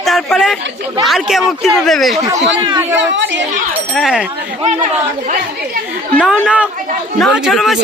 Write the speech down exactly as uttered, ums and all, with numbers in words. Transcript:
তারপরে আর কে বক্তৃতা দেবে? হ্যাঁ, নাও নাও নাও ছোট মাসি।